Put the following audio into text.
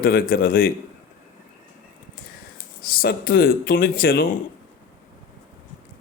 இருக்கிறது. சற்று துணிச்சலும்.